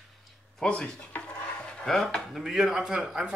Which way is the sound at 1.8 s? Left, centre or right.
Centre.